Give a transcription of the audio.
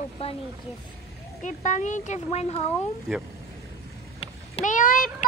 Did Bunny just went home? Yep. May I?